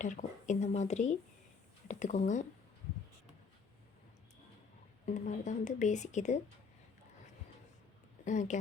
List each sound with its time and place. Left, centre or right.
0.0 s speech: left
5.0 s speech: left
8.2 s speech: left